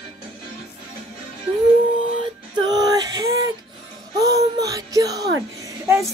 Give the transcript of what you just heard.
What the heck? Oh my god! It's